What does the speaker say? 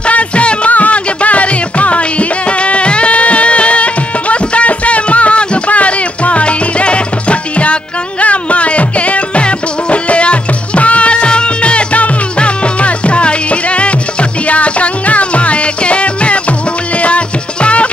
से मांग भर पाई रे, मुस्कान से मांग भर पाई रे, कुटिया कंगा माए के मैं भूल आए, बालम ने दम दम मचाई रे, कुटिया गंगा माए के मैं भूल आए।